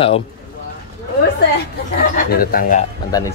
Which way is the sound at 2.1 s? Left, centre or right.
Left.